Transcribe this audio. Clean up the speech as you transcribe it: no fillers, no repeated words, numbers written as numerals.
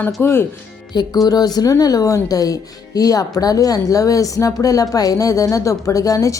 మనకు ఎక్కువ రోజులు నిల్వ ఉంటాయి. ఈ అప్పడాలు ఎండలో వేసినప్పుడు ఇలా పైన ఏదైనా దుప్పటి కానీ.